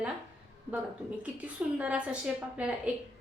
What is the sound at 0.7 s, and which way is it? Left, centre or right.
A woman's voice, centre.